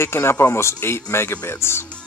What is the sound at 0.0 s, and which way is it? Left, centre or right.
Speech, left.